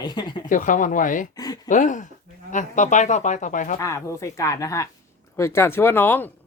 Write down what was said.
เก็บความหวั่นไหว เอออ่ะต่อไปต่อไปต่อไปครับ Perfect Guard นะฮะ เวกาชื่อว่าน้อง